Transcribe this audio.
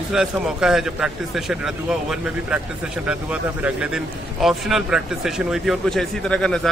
दूसरा ऐसा मौका है जब प्रैक्टिस सेशन रद्द हुआ, ओवल में भी प्रैक्टिस सेशन रद्द हुआ था, फिर अगले दिन optional practice session हुई थी और कुछ ऐसी तरह का नज़ारा।